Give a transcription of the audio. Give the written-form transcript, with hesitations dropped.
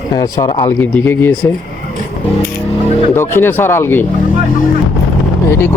চর আলগির দিকে গিয়েছে। দক্ষিণে চর আলগি। এটি।